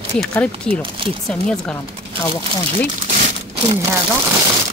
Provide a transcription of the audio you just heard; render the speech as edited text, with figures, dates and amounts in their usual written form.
فيه قريب كيلو، فيه 900 غرام، ها هو congelé. كاين هذا.